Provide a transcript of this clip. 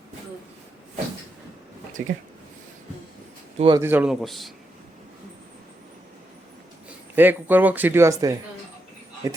ठीक आहे, तू वरती चढू नकोस. हे कुकर बघ, सिटी वाजते.